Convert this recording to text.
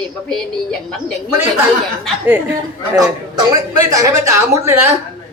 ประเพณีอย่างนั้นอย่างนี้ ไม่ได้สั่ง อย่างนั้น เออ ต้องไม่ได้สั่งให้ป้าจ๋ามุดเลยนะ